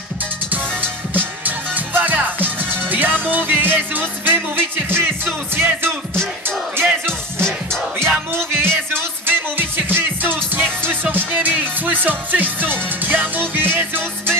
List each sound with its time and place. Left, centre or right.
0.5 s music: right
8.3 s music: right